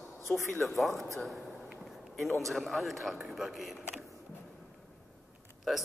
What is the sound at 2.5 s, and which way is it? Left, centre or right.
A man's voice, centre.